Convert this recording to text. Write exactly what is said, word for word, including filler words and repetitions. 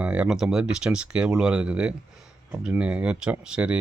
இரநூத்தம்பது distance cable வேறு இருக்குது அப்படின்னு யோசித்தோம். சரி.